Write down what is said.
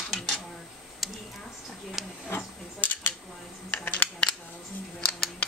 Are being asked to give when it comes to things like pipelines and satellite gas wells and drilling.